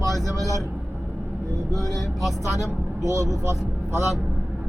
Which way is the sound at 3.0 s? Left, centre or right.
Right.